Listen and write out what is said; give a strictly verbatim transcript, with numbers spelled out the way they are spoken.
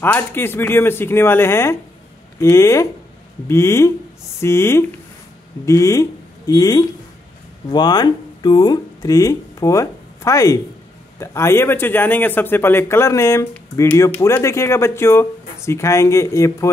आज की इस वीडियो में सीखने वाले हैं A B C D E one two three four five. तो आइए बच्चों जानेंगे सबसे पहले colour name. Video पूरा देखिएगा बच्चों, सिखाएंगे ए फोर।